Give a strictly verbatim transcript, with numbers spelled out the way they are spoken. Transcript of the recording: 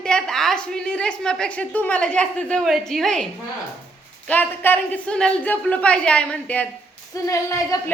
त्यात अश्विनी रेशमापेक्षा तुम्हाला जास्त जवळची होय का? कारण की सुनाला जपलं पाहिजे आहे म्हणतात. सुनाला नाही जपलं.